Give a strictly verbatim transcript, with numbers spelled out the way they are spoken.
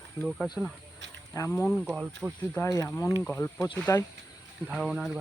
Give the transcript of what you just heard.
লোক আছে না, এমন গল্প চুদায়, এমন গল্প চুদায়, ধারণার।